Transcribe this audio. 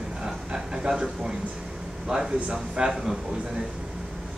I got your point. Life is unfathomable, isn't it?